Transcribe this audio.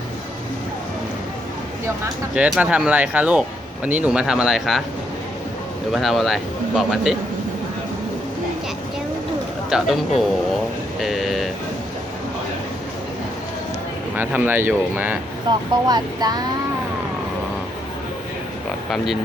เดี๋ยวมา เกรซมาทำอะไรคะลูก วันนี้หนูมาทำอะไรคะ หนูมาทำอะไร บอกมาสิ จะเจ้าหู เจาะตุ้มหูเออมาทำอะไรอยู่มา กรอกประวัติจ้า อ๋อกอดความยิน